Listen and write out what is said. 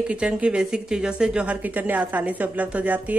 Kitchen की basic चीजों से जो हर किचन में आसानी से उपलब्ध हो जाती है।